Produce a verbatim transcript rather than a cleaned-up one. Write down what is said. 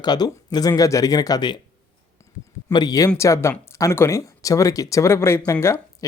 కాదు, నిజంగా జరిగిన కథే. మరి ఏం చేద్దాం అనుకొని చివరికి చివరి ప్రయత్నంగా.